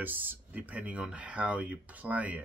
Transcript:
Depending on how you play it.